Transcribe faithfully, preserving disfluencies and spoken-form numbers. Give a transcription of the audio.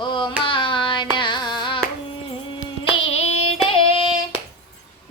ഓമാന ഉണ്ണീടെ.